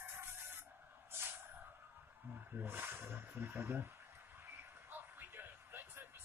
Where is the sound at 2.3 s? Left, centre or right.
Right.